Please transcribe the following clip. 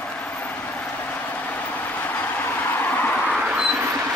(no speech)